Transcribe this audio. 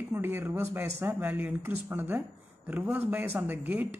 கேட்னுடைய reverse பயஸை value increase பண்ணுது. Reverse Paes அந்த gate.